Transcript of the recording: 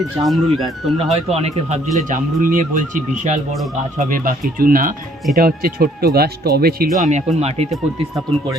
জামরুল গাছ, তোমরা হয়তো অনেকে ভাবছিলে জামরুল নিয়ে বলছি বিশাল বড় গাছ হবে বা কিছু না, এটা হচ্ছে ছোট্ট গাছ, টবে ছিল, আমি এখন মাটিতে প্রতিস্থাপন করে।